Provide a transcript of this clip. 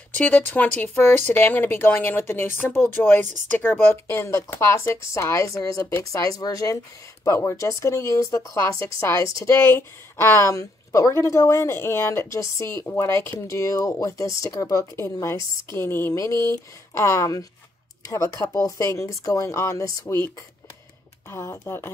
to the 21st. Today I'm going to be going in with the new Simple Joys sticker book in the classic size. There is a big size version, but we're just going to use the classic size today. But we're going to go in and just see what I can do with this sticker book in my skinny mini. Have a couple things going on this week that